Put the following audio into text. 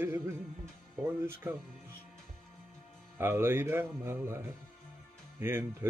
Living for this cause, I lay down my life into.